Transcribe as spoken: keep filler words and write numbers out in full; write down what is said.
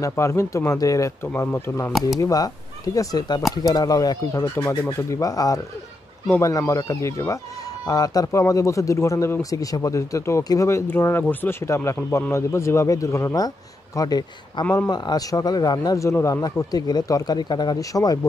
পারভিন, তোমাদের তোমার মতো নাম দিয়ে দিবা, ঠিক আছে। তারপর ঠিকানাটাও একইভাবে তোমাদের মতো দিবা, আর মোবাইল নাম্বারও একটা দিয়ে দিবা। আর তারপর আমাদের বলছে দুর্ঘটনা এবং চিকিৎসা পদ্ধতিতে, তো কীভাবে দুর্ঘটনা ঘটছিল সেটা আমরা এখন বর্ণনা দেবো, যেভাবে দুর্ঘটনা ঘটে। আমার মা আজ সকালে রান্নার জন্য রান্না করতে গেলে তরকারি কাটাকাটির সময়।